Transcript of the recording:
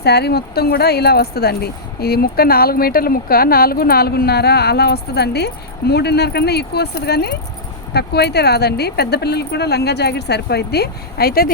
శారీ మొత్తం కూడా ఇలా వస్తుందండి. ఇది ముక్క 4 మీటర్ల ముక్క, 4, 4.5 అలా వస్తుందండి. 3.5 కన్నా ఎక్కువ వస్తుంది కానీ తక్కువ అయితే రాదండి. పెద్ద పిల్లలకి కూడా లంగా జాకెట్ సరిపోయిద్ది. అయితే.